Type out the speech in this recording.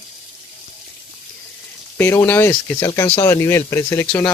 Pero una vez que se ha alcanzado el nivel preseleccionado,